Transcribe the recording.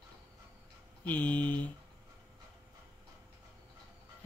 E.